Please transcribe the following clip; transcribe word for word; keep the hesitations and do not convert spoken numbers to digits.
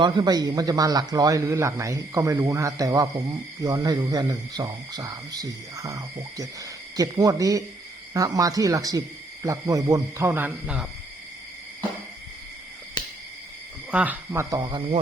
ย้อนขึ้นไปอีกมันจะมาหลักร้อยหรือหลักไหนก็ไม่รู้นะฮะแต่ว่าผมย้อนให้ดูแค่หนึ่งสองสามสี่ห้าหกเจ็ดเจ็ดงวดนี้นะมาที่หลักสิบหลักหน่วยบนเท่านั้นนะครับ อ่ะมาต่อกันงวด